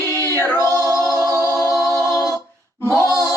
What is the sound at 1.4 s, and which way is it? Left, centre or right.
A capella, left.